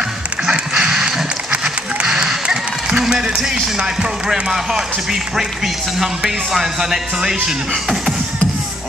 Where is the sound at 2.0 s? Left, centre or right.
Centre.